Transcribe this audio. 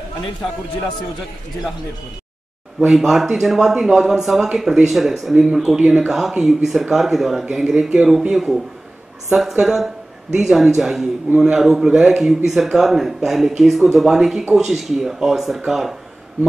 अनिल ठाकुर, जिला संयोजक, जिला हमीरपुर। वहीं भारतीय जनवादी नौजवान सभा के प्रदेश अध्यक्ष अनिल मनकोटिया ने कहा कि यूपी सरकार के द्वारा गैंगरेप के आरोपियों को सख्त सजा दी जानी चाहिए। उन्होंने आरोप लगाया कि यूपी सरकार ने पहले केस को दबाने की कोशिश की है और सरकार।